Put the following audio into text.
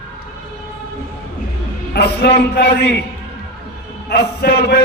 Aslam Kazi, Afzal.